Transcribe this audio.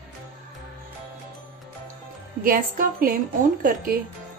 Gas का flame on करके।